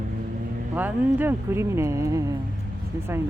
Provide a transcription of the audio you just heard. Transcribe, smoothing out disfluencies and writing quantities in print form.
완전 그림이네. 세상에.